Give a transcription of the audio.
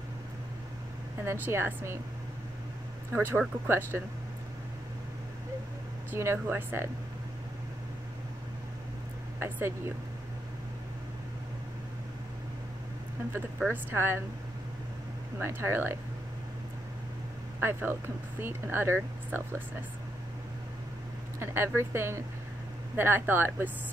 And then she asked me a rhetorical question. Do you know who I said? I said you. And for the first time in my entire life, I felt complete and utter selflessness. And everything that I thought was